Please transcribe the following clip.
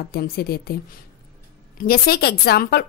माध्यम से देते हैं। जैसे एक एग्जाम्पल।